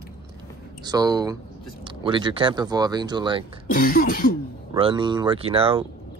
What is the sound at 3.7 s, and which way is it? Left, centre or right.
Throat clearing, left.